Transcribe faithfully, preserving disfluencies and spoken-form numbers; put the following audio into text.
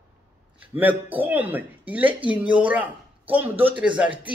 Mais comme il est ignorant, comme d'autres artistes.